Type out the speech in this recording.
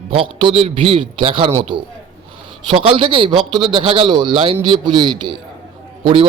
ভক্তদের ভিড় দেখার মতো। সকাল থেকেই ভক্তদের দেখা গেল লাইন দিয়ে পুজো দিতে। পরিবার।